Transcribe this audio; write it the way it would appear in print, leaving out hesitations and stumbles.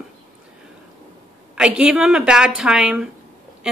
I gave him a bad time.